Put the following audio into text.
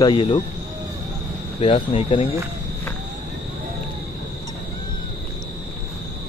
का ये लोग प्रयास नहीं करेंगे।